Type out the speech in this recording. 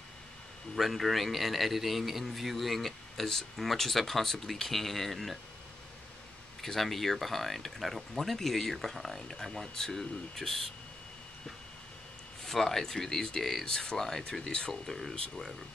Rendering and editing and viewing as much as I possibly can, because I'm a year behind, and I don't want to be a year behind. I want to just fly through these days, fly through these folders, or whatever.